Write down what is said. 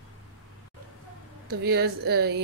तो व्यूअर्स,